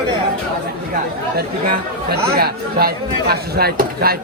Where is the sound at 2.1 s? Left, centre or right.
Right.